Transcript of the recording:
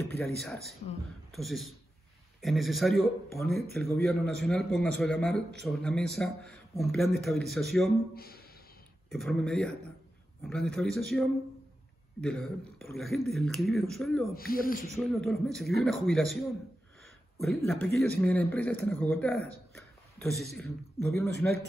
Espiralizarse. Entonces, es necesario que el gobierno nacional ponga sobre la mesa un plan de estabilización en forma inmediata. Un plan de estabilización, porque la gente, el que vive de un sueldo, pierde su sueldo todos los meses, que vive una jubilación. Las pequeñas y medianas empresas están acogotadas. Entonces, el gobierno nacional